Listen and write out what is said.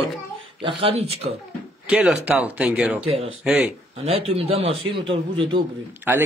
Akanička. Keľo stal ten gerok? Teraz. Hej. A naj tumen da mašinu, to už bude dobre. Ale